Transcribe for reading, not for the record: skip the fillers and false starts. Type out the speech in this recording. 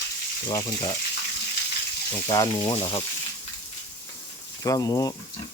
แต่ว่าเพิ่นก็ ต้องการหมูนะครับ แต่ว่าหมู